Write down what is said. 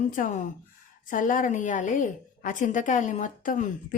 కొంచెం చల్లారనియ్యాలి. ఆ చింతకాయల్ని మొత్తం.